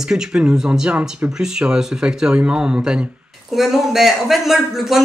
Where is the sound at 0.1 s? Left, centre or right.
Centre.